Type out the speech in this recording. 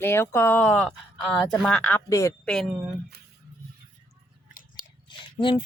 แล้วก็ จะมาอัปเดตเป็น เงิน